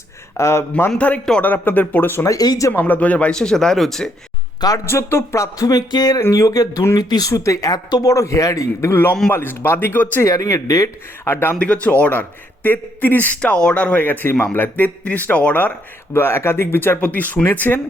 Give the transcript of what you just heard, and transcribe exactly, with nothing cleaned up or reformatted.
মান্থার একটা অর্ডার আপনাদের পড়ে শোনাই। এই যে মামলা দু হাজার বাইশে সে দায়ের হচ্ছে, কার্যত প্রাথমিকের নিয়োগের দুর্নীতি ইস্যুতে এত বড় হিয়ারিং, দেখুন লম্বা লিস্ট, বাদিকে হচ্ছে হিয়ারিংয়ের ডেট আর ডান দিকে হচ্ছে অর্ডার। তেত্রিশটা অর্ডার হয়ে গেছে এই মামলায়, তেত্রিশটা অর্ডার একাধিক বিচারপতি শুনেছেন।